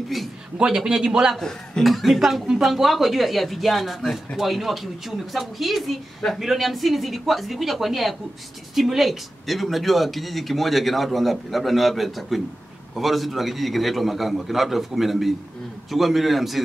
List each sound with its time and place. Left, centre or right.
0.6 s a man's voice: centre
1.4 s speech: centre